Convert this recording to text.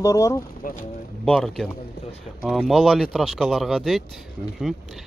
Барбы? Бар. Бар экен. Малолитражкаларга дейт.